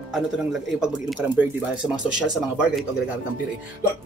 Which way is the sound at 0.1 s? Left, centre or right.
Centre.